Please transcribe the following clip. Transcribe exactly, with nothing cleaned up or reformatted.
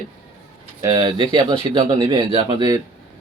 আহ, দেখে আপনার সিদ্ধান্ত নেবেন যে আপনাদের।